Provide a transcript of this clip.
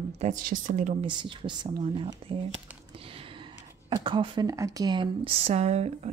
That's just a little message for someone out there. A coffin again. So,